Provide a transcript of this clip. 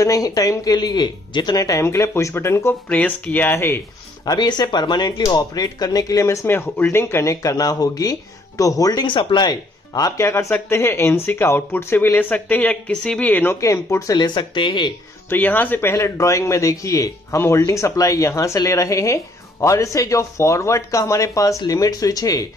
उतने ही टाइम के लिए जितने टाइम के लिए पुश बटन को प्रेस किया है। अभी इसे परमानेंटली ऑपरेट करने के लिए हमें इसमें होल्डिंग कनेक्ट करना होगी। तो होल्डिंग सप्लाई आप क्या कर सकते हैं, एनसी का आउटपुट से भी ले सकते हैं या किसी भी एनओ के इनपुट से ले सकते हैं। तो यहां से पहले ड्राइंग में देखिए, हम होल्डिंग सप्लाई यहां से ले रहे हैं और इसे जो फॉरवर्ड का हमारे पास लिमिट स्विच है।